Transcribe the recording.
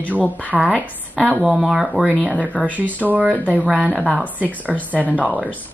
Individual packs at Walmart or any other grocery store, they run about $6 or $7.